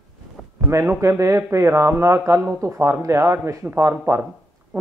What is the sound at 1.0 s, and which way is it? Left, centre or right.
A man's voice, right.